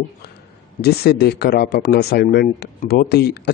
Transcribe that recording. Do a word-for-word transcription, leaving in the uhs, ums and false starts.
जिससे देखकर आप अपना असाइनमेंट बहुत ही।